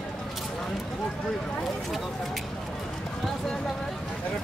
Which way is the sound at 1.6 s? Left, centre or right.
Centre.